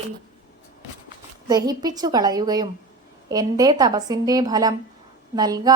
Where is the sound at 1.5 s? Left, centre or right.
Centre.